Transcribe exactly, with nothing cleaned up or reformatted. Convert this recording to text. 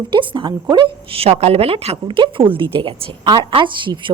উঠে স্নান করে সকালবেলা ঠাকুরকে ফুল দিতে গেছে। আর আজ শিব।